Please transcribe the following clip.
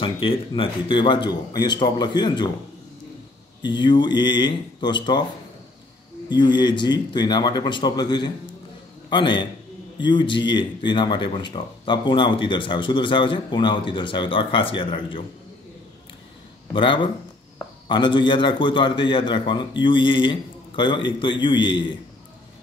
સંકેત નથી. તો એ વાત જુઓ, અહીંયા સ્ટોપ લખ્યું છે ને, જુઓ, UAA તો સ્ટોપ, UAG તો એના માટે પણ સ્ટોપ લખ્યું છે અને UGA તો એના માટે પણ સ્ટોપ. તો આ પૂર્ણાહુતિ દર્શાવે. શું દર્શાવે છે? પૂર્ણાહુતિ દર્શાવે. તો આ ખાસ યાદ રાખજો, બરાબર? આને જો યાદ રાખવું હોય તો આ રીતે યાદ રાખવાનું. UAA કયો? એક તો UAA.